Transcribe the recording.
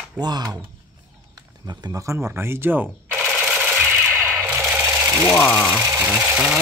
Wow, tembak-tembakan warna hijau. Wah, keren sekali.